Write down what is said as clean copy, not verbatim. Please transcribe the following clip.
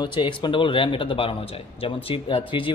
হচ্ছে expandable RAM এটাতে বাড়ানো যায়, যেমন 3 GB।